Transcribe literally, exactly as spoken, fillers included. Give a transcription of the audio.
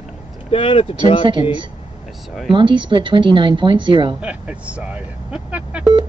Down at the ten seconds. Gate. I saw you. Monty split twenty-nine point zero. I saw you.